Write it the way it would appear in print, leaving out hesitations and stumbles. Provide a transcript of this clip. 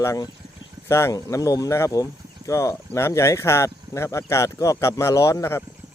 ลัง สร้างน้ำนมนะครับผมก็น้ำอย่าให้ขาดนะครับ อากาศก็กลับมาร้อนนะครับ